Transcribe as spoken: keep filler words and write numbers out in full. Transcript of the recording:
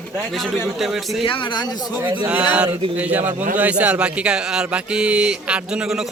বেশি ঘুরতে পারছি। আর এই যে আমার বন্ধু আইছে, আর বাকি আর বাকি আটজনের কোনো।